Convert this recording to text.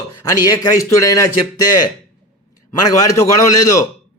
అని ఏ క్రైస్తవుడైనా చెప్తే మనకు వాడితో గొడవ లేదు.